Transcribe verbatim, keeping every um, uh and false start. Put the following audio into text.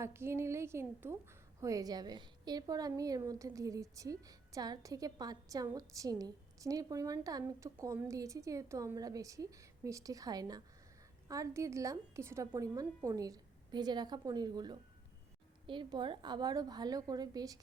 পাকিয়ে নিলেই কিন্তু হয়ে যাবে। এরপর আমি এর মধ্যে দিয়ে দিচ্ছি চার থেকে পাঁচ চামচ চিনি। চিনির পরিমাণটা আমি একটু কম দিয়েছি, যেহেতু আমরা বেশি মিষ্টি খাই না। আর দিয়ে দিলাম কিছুটা পরিমাণ পনির, ভেজে রাখা পনিরগুলো। এরপর আবারও ভালো করে বেশ।